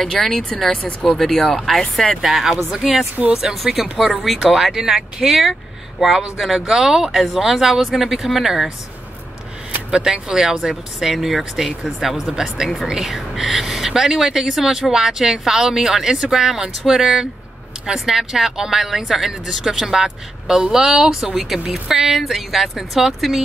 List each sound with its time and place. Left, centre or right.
0.0 s speech: centre
2.2 s speech: centre
4.8 s speech: centre
5.4 s speech: centre
10.1 s speech: centre
13.1 s speech: centre